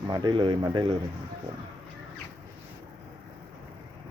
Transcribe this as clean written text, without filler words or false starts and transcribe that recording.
มาได้เลยมาได้เลยนะครับผม